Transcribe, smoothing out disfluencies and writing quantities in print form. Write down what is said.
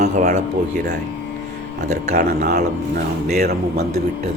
வாழப்போகிறாய். அதற்கான நாளும் நேரமும் வந்துவிட்டது.